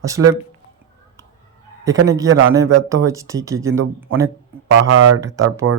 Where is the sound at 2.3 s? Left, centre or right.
Right.